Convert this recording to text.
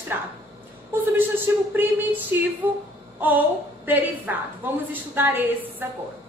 O substantivo primitivo ou derivado. Vamos estudar esses agora.